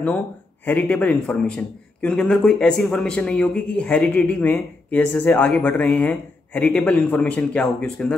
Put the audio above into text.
No heritable information, कि उनके अंदर कोई ऐसी इन्फॉर्मेशन नहीं होगी कि हेरिडिटी में कि जैसे जैसे आगे बढ़ रहे हैं हेरिटेबल इन्फॉर्मेशन क्या होगी उसके अंदर।